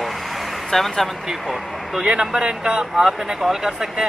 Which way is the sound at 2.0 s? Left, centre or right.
Right.